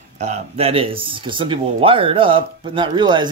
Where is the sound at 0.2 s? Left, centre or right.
Right.